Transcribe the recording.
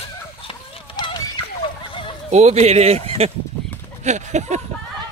5比0。